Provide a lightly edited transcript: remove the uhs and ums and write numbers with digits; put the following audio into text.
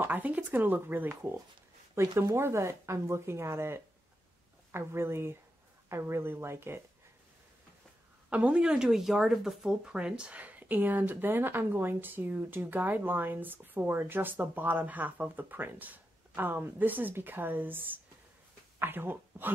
I think it's gonna look really cool. Like, the more that I'm looking at it, I really like it. I'm only gonna do a yard of the full print, and then I'm going to do guidelines for just the bottom half of the print. This is because I don't want